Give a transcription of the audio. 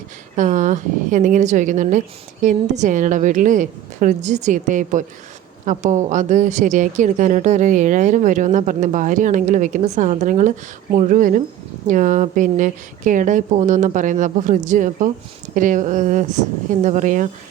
എന്നിങ്ങനെ ചോദിക്കുന്നുണ്ട്. എന്ത് ചെയ്യാനടാ, വീട്ടിൽ ഫ്രിഡ്ജ് ചീത്തയായിപ്പോയി. അപ്പോൾ അത് ശരിയാക്കി എടുക്കാനായിട്ട് ഒരു 7000 വരുമെന്നാണ് പറഞ്ഞത്. ഭാര്യയാണെങ്കിൽ വെക്കുന്ന സാധനങ്ങൾ മുഴുവനും പിന്നെ കേടായി പോകുന്നു പറയുന്നത്. അപ്പോൾ ഫ്രിഡ്ജ് അപ്പോൾ എന്താ പറയുക.